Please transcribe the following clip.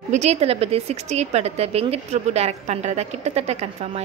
விஜய் தளபதி 68 படத்தை வெங்கட் பிரபு டைரக்ட் பண்ணுறதா கிட்டத்தட்ட கன்ஃபார்ம்.